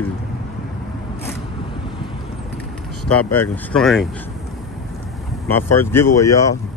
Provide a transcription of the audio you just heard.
Stop acting strange. My first giveaway, y'all.